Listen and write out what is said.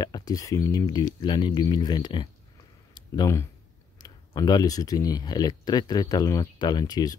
Artiste féminine de l'année 2021. Donc, on doit le soutenir. Elle est très très talentueuse.